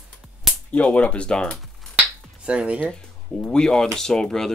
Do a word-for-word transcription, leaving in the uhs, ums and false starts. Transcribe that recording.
Yo, what up, it's Don. Sammy Lee here. We are the Soul Brothers.